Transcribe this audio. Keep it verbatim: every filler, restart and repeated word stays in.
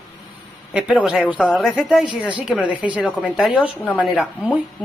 Espero que os haya gustado la receta y si es así que me lo dejéis en los comentarios. Una manera muy,